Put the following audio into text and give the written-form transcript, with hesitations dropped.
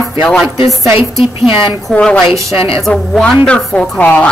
I feel like this Safetipin correlation is a wonderful call.